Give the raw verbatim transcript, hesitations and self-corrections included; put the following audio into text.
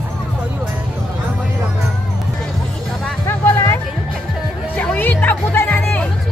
爸爸，看过来。小鱼大姑在哪里？